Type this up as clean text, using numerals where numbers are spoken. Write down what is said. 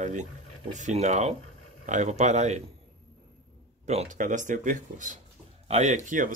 Ali o final, aí eu vou parar ele. Pronto, cadastrei o percurso. Aí aqui, ó,